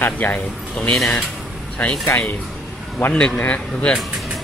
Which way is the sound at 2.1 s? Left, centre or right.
Left.